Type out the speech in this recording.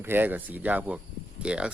แผลก็ฉีดยาพวกแก้อัก